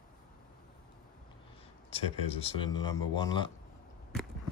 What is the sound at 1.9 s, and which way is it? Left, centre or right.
Speech, centre.